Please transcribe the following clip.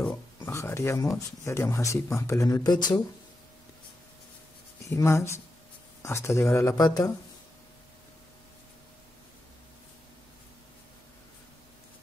Luego bajaríamos y haríamos así, más pelo en el pecho y más hasta llegar a la pata.